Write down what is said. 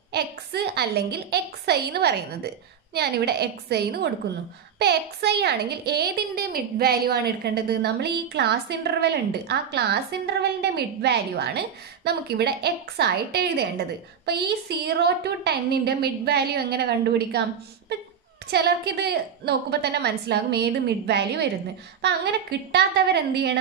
X അല്ലെങ്കിൽ XI എന്ന് പറയുന്നത്. ഞാനിവിടെ XI എന്ന് കൊടുക്കുന്നു. അപ്പോൾ XI ആണെങ്കിൽ ഏതിന്റെ മിഡ് വാല്യൂ ആണ് എടുക്കേണ്ടത്? നമ്മൾ ഈ ക്ലാസ് ഇന്റർവെൽ ഉണ്ട്, ആ ക്ലാസ് ഇന്റർവെലിന്റെ മിഡ് വാല്യൂ ആണ് നമുക്കിവിടെ എക്സ് ആയിട്ട് എഴുതേണ്ടത്. അപ്പോൾ ഈ 0 to 10-ന്റെ mid value എങ്ങനെ കണ്ടുപിടിക്കാം? അപ്പം ചിലർക്കിത് നോക്കുമ്പോൾ തന്നെ മനസ്സിലാകും ഏത് മിഡ് വാല്യൂ വരുന്നത്. അപ്പം അങ്ങനെ കിട്ടാത്തവരെന്ത് ചെയ്യണം?